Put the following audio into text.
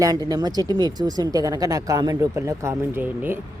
ఇలాంటి నిమ్మ చెట్టు మీరు చూసుంటే కనుక నాకు కామెంట్ రూపంలో కామెంట్ చేయండి.